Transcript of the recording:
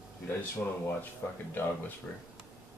Dude, I just want to watch fucking Dog Whisperer.